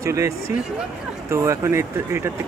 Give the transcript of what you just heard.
চলে এসেছি। তো এখন এটাতে।